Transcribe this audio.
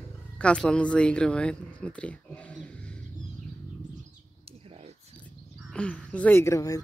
К Аслану заигрывает, смотри. Играется. Заигрывает.